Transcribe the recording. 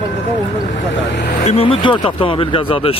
Ümumi 4 avtomobil qəzada.